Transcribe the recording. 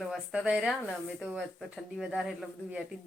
વસતા તઈ રહ્યા ને અમે તો ઠંડી વધારે એટલે બધું વેટી.